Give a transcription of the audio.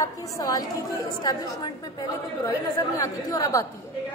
आपके इस सवाल की कि इस्टेब्लिशमेंट में पहले कोई बुराई नज़र नहीं आती थी और अब आती है।